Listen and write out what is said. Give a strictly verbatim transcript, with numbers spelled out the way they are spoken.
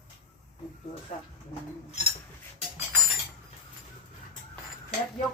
ตัวสัก แคบยก.